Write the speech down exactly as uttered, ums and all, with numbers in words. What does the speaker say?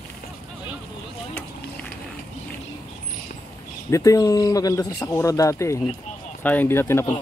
Dito yung maganda sa Sakura dati eh. Sayang di natin napunta.